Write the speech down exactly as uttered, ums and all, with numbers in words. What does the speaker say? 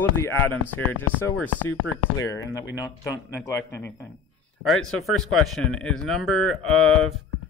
Of the atoms here, just so we're super clear and that we don't, don't neglect anything. All right, so first question is number of